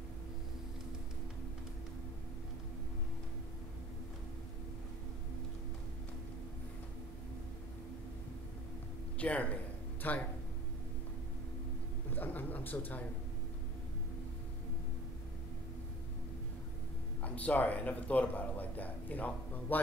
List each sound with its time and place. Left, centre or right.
9.2 s a man's voice: centre
12.1 s a sound: left
17.2 s speech: centre